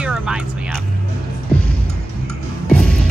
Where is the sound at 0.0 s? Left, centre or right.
Centre.